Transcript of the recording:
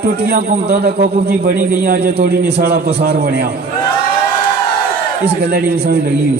ٹٹیاں حکومتاں تے کوکب جی بنی گئیاں، اجے توڑی نہیں ساڑا پسار بنیا۔ اس گلا نی سمجھ لگی۔